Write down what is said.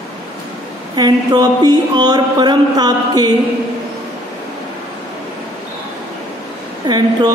entropy और परम ताप के,